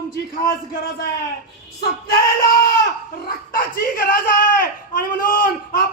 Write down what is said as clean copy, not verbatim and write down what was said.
तुमची खास गरज आहे, सत्तेला रक्ताची गरज आहे आणि म्हणून.